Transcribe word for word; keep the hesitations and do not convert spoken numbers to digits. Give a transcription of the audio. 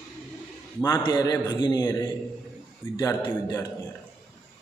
ಮಾತೆಯರೇ, ಭಗಿನಿಯರೇ, ವಿದ್ಯಾರ್ಥಿ ವಿದ್ಯಾರ್ಥಿನಿಯರೇ.